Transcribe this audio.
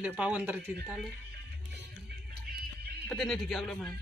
Ndek pawon tercinta lur. Petene dikit aku lek mangan.